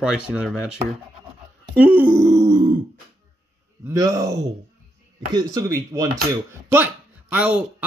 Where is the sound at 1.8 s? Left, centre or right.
Centre.